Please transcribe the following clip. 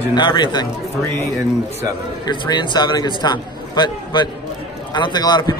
Everything. 3-7. You're 3-7 against Tom. But I don't think a lot of people.